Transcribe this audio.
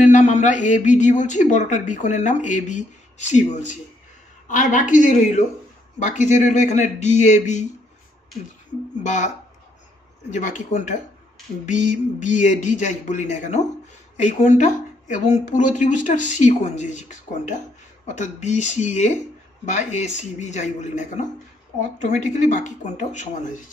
নাম আমরা ABD বলছি, বড়টার বি কোণের নাম ABC বলছি। আর বাকি যে রইল এখানে DAB বা যে বাকি কোণটা BAD যাই বলি না কেন, এই কোণটা এবং পুরো ত্রিভুজটার সি কোণ যে কোণটা, অর্থাৎ BCA বা ACB যাই বলি না কেন, অটোমেটিক্যালি বাকি কোণটাও সমান হয়ে যাচ্ছে।